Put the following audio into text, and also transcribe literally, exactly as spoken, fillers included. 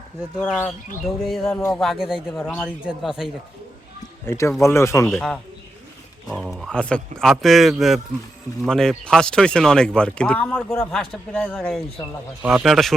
যে তোরা দৌড়ে যেন আগে যাইতে পারো, আমার ইজ্জত বাঁচাই রাখ। এটা বললেও শুনবে। হ্যাঁ। ও আচ্ছা, আপনি আহ, মানে ফার্স্ট হয়েছেন অনেকবার, কিন্তু আমার গোড়া ফার্স্ট প্রায় জায়গায় ইনশাল্লাহ ফার্স্ট। আপনি একটা।